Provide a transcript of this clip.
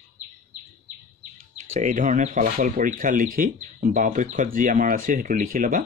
এই ধৰণে ফলাফল পৰীক্ষা লিখি বাওঁপক্ষত যি আমাৰ আছে সেইটো লিখি ল'বা।